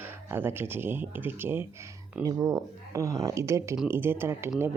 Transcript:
ಅರ್ಧ ಕೆಜಿಗೆ. ಇದಕ್ಕೆ ನೀವು ಇದೇ ಥರ ಟಿನ್ನೇ.